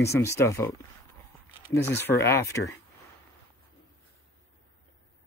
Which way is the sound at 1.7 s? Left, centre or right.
Centre.